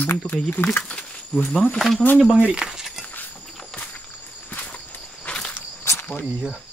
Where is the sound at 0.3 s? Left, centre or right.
Left.